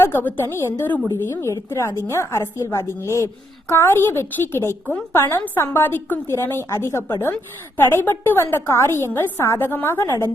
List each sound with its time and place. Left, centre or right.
0.0 s a woman's voice: left